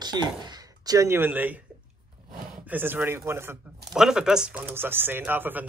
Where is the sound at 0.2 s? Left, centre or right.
Right.